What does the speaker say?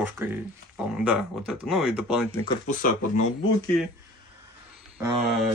По-моему, да, вот это. Ну и дополнительные корпуса под ноутбуки.